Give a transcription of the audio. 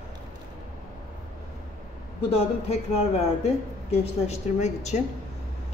Budadım tekrar verdi gençleştirmek için.